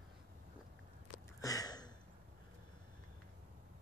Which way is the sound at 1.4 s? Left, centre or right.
Centre.